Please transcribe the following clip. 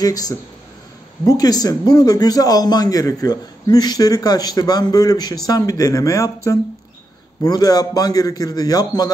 Bu kesin. Bunu da göze alman gerekiyor. Müşteri kaçtı, ben böyle bir şey. Sen bir deneme yaptın. Bunu da yapman gerekirdi. Yapmadan